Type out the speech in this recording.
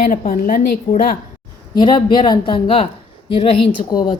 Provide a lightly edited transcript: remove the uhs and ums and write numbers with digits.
పనులన్నీ కూడా నిరభ్యంతరంగా నిర్వహించుకోవచ్చు.